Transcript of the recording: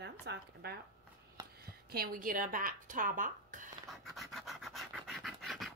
I'm talking about. Can we get a back tabak?